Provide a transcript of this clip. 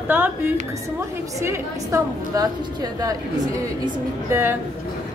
Daha büyük kısmı hepsi İstanbul'da, Türkiye'de, İzmit'te.